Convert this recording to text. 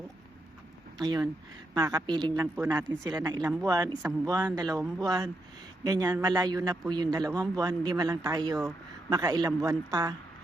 Ayun, makakapiling lang po natin sila ng ilang buwan, isang buwan, 2 buwan. Ganyan, malayo na po yung 2 buwan, hindi man lang tayo makailang buwan pa.